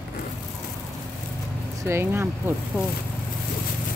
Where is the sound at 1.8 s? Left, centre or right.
Right.